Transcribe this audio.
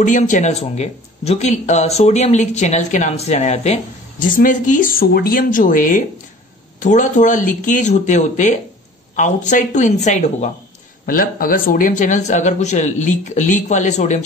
Sodium channels होंगे जो कि sodium leak channels के नाम से जाने जाते हैं, जिसमें कि सोडियम जो है थोड़ा थोड़ा लीकेज होते होते outside to inside होगा। मतलब अगर सोडियम चैनल्स, अगर कुछ लीक वाले सोडियम।